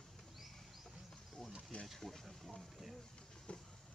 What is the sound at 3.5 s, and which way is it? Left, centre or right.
Vehicle, left.